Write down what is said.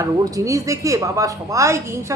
আর ওর জিনিস দেখে বাবা সবাই হিংসা।